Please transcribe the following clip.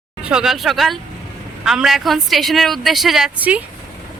সকাল সকাল আমরা এখন স্টেশনের উদ্দেশ্যে যাচ্ছি।